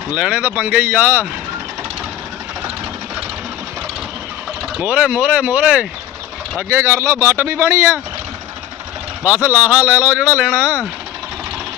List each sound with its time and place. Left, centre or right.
0.1 s speech: centre
4.8 s speech: centre
6.7 s speech: right
9.4 s speech: right